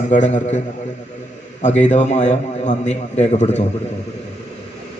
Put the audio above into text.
സംഘാടകർക്ക് അകൈതവമായ നന്ദി രേഖപ്പെടുത്തുന്നു.